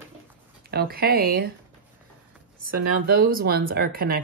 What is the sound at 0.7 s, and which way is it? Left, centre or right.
Speech, right.